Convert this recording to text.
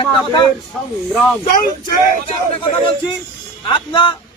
আমাদের সংগ্রাম চলছে। একটা কথা বলছি, আপনার।